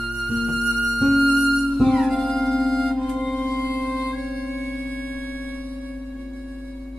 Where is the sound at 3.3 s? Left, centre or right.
Centre.